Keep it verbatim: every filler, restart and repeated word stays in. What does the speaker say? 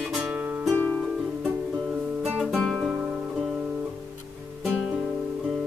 (no speech)